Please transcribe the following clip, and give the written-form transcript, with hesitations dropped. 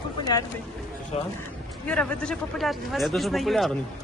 Популярний. Що? Юра, ви дуже популярний, вас Я дуже впізнають. популярний.